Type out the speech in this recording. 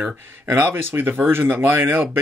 And obviously the version that Lionel